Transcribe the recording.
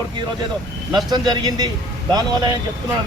ఈరోజు ఏదో నష్టం జరిగింది, దానివల్ల ఆయన చెప్తున్నాడు.